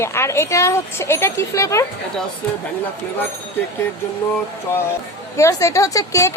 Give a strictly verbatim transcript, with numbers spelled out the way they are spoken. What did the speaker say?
আর এটা হচ্ছে, এটা কি ফ্লেভার? এটা হচ্ছে ভ্যানিলা ফ্লেভার, কেকের জন্য। ভিউয়ার্স, এটা হচ্ছে কেক।